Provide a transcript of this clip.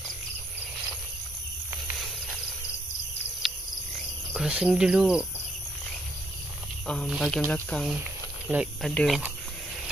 Aku rasa ni dulu bahagian belakang like ada.